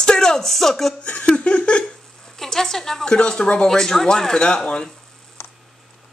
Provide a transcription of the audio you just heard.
Stay down, sucker! Contestant number Kudos to Robo Ranger 1 for that one.